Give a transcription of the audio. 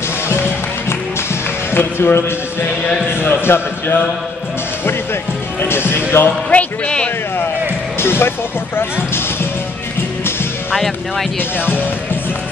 A little too early in the day yet. Need a little cup of joe. What do you think? Maybe a big gulp. Great game. Should we play full court press? I have no idea, Joe.